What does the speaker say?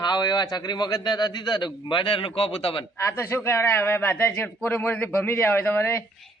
હાવ એવા ચકરી મગજ ના નથી તો મર્ડર નું કોપ તમને. આ તો શું કહેવાય, હવે બધા જે કોરી મોરી ભમી રહ્યા હોય તમારે.